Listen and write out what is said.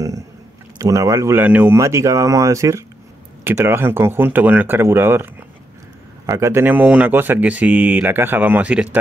Una válvula neumática, vamos a decir, que trabaja en conjunto con el carburador. Acá tenemos una cosa que si la caja, vamos a decir, está